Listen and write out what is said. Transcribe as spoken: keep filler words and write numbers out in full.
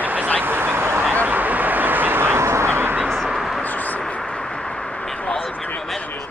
Because I could have been coming at you and been like doing this. And all of your momentum is